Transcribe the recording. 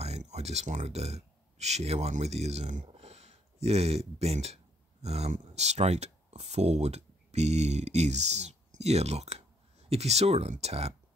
I just wanted to share one with you. And yeah, Bent, Straightforward Beer is, yeah, look, if you saw it on tap,